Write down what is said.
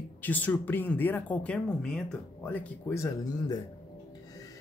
te surpreender a qualquer momento. Olha que coisa linda.